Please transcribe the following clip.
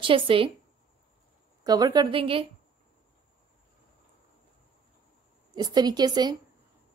अच्छे से कवर कर देंगे इस तरीके से।